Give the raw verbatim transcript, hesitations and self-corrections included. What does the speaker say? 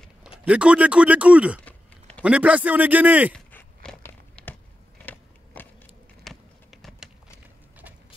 Les coudes, les coudes, les coudes. On est placé, on est gainé.